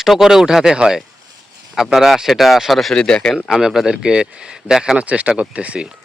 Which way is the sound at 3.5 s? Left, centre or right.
Centre.